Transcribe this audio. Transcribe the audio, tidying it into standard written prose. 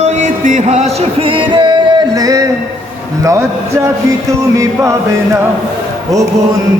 ইতিহাস ফিরে এলে লজ্জা কি তুমি পাবে না ও বন্ধু?